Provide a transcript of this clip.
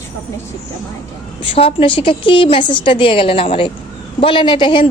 স্বপ্নের শিক্ষা মা এটা। স্বপ্ন শিক্ষা কি মেসেজটা দিয়ে গেলেন আমারে বলেন? এটা হিন্দু।